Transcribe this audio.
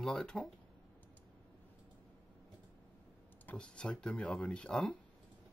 Anleitung. Das zeigt er mir aber nicht an.